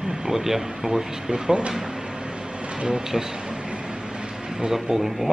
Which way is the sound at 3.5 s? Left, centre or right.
Right.